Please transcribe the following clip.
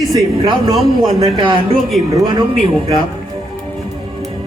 10 ครับน้องวรรณการด้วงอิ่มหรือว่าน้องนิวครับ